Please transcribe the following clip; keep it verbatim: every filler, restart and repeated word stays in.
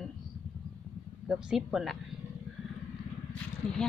เกือบสิบคนละ นี่